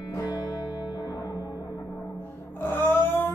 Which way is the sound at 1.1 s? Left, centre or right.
Left.